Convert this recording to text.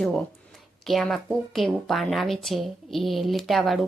જુઓ કે આમાં કેવું પાન આવે છે, એ લીટાવાળું.